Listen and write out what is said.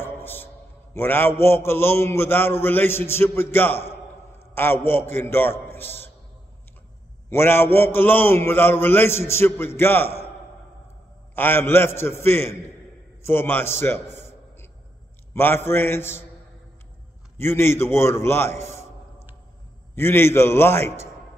When I walk alone without a relationship with God, I walk in darkness. When I walk alone without a relationship with God, I am left to fend for myself. My friends, you need the word of life. You need the light.